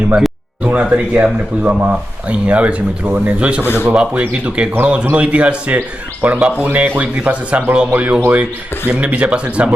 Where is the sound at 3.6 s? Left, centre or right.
Left.